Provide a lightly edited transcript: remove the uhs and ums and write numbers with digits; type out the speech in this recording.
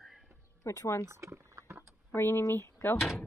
Which ones? Where you need me? Go.